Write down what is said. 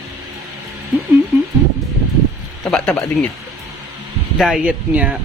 Taba-taba din niya. Diet niya.